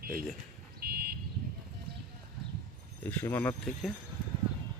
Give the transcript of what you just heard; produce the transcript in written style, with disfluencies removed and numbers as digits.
এই যে এই সীমানার থেকে।